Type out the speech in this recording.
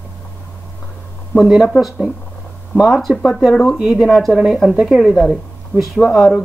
ಮುಂದಿನ ಪ್ರಶ್ನೆ, ಮಾರ್ಚ್ 22 ಈ ದಿನಾಚರಣೆ ಅಂತ ಕೇಳಿದ್ದಾರೆ. ವಿಶ್ವ ಆರೋಗ್ಯ.